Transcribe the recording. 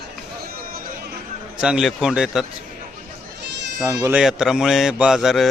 चांगले खोंड येतात. सांगोला यात्रामुळे बाजार.